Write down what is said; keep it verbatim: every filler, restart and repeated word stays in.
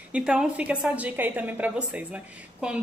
Então fica essa dica aí também pra vocês, né? Quando